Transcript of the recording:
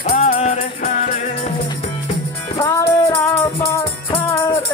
Hare Hare, Hare Rama, Hare.